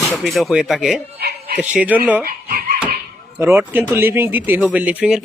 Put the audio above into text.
স্থাপিত হয়ে থাকে। তো সেজন্য রড কিন্তু লিফিং দিতে হবে। লিফিংয়ের।